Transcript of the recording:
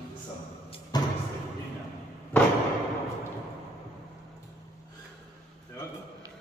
Liksom. Ja.